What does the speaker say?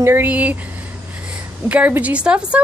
Nerdy, garbagey stuff. So